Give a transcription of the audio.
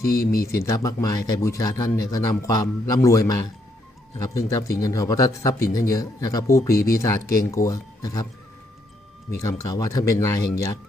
ที่มีสินทรัพย์มากมายใครบูชาท่านเนี่ยก็นำความร่ำรวยมานะครับซึ่งทรัพย์สินเงินทองเพราะทรัพย์สินท่านเยอะนะครับ ผู้ผีปีศาจเกรงกลัวนะครับ มีคำกล่าวว่าท่านเป็นนายแห่งยักษ์